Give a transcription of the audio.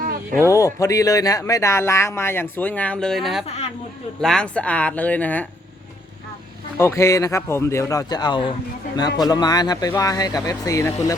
โอ้พอดีเลยนะแม่ดาล้างมาอย่างสวยงามเลยนะครับ สะอาดหมดจุด ล้างสะอาดเลยนะฮะ โอเคนะครับผมเดี๋ยวเราจะเอานะผลไม้นะครับไปไหว้ให้กับ FC นะคุณ